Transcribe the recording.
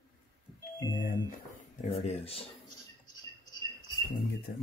And there it is. Let me get that.